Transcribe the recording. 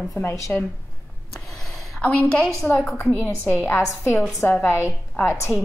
Information. And we engaged the local community as field survey team.